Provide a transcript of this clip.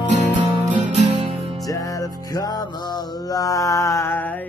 Dead have come alive.